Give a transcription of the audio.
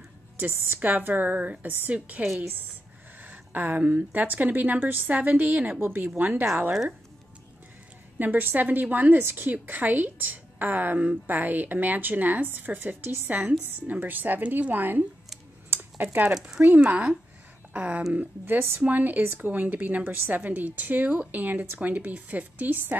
Discover, a suitcase. That's going to be number 70, and it will be $1. Number 71, this cute kite by Imaginisce for 50 cents. Number 71. I've got a Prima. This one is going to be number 72, and it's going to be 50 cents.